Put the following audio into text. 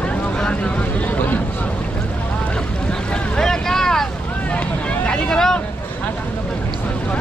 गाड़ी करो।